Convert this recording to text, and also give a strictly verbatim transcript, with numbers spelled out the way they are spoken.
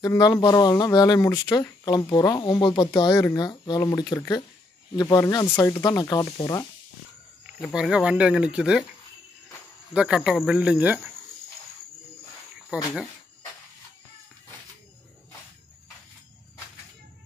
இருந்தாலும் பரவாயில்லனா வேலையை முடிச்சுட்டு கிளம்ப போகிறோம். ஒம்பது பத்து ஆயிருங்க வேலை முடிக்கிறதுக்கு. இங்கே பாருங்கள், அந்த சைட்டு தான் நான் காட்ட போகிறேன். இங்கே பாருங்கள், வண்டி அங்கே நிற்கிது. இதான் கட்டுற பில்டிங்கு பாருங்கள்.